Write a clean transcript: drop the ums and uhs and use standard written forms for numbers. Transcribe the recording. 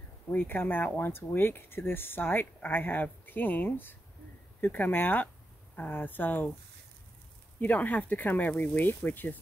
We come out once a week to this site. I have teams who come out, so you don't have to come every week, which is